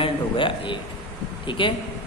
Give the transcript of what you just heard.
हो गया 8, ठीक है।